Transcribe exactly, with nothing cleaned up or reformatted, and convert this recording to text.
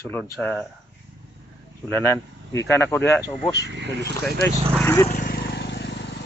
Sulod sa sulanan. Gikan ako diha sa ubos. Kay lisod kay guys, kilid.